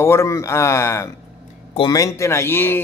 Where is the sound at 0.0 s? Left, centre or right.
Left.